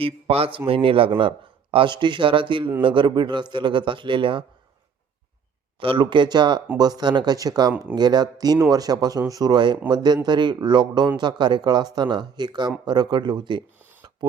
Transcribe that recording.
5 महिने लागणार. आष्टी शहरातील नगरबीड रस्त्यालगत असलेल्या तालुक्याच्या बसस्थानकाचे काम गेल्या 3 वर्षापासून सुरू आहे. मध्यंतरी लॉकडाऊनचा कार्यकाळ असताना हे काम रखडले होते.